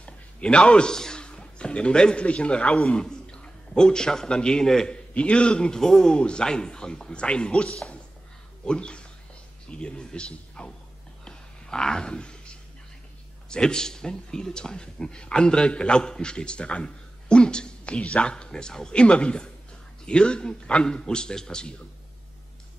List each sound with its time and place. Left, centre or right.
0.0 s a sound: left
2.2 s a man's voice: left
3.0 s a man's voice: left
5.1 s a man's voice: left
5.8 s speech: centre
6.0 s a man's voice: left
11.2 s a sound: left
13.5 s a man's voice: left
18.2 s a man's voice: left
18.9 s a man's voice: left